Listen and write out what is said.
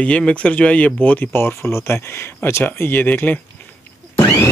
ये मिक्सर जो है ये बहुत ही पावरफुल होता है। अच्छा ये देख लें।